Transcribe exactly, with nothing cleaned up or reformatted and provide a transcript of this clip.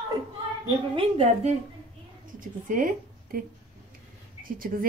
De min de de. Çiçek de. Çiçek.